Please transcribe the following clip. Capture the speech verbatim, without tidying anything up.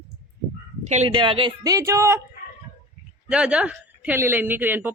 ઠેલી દેવા ગઈ. દીજો, જો જો, ઠેલી લઈને નીકળી. અને.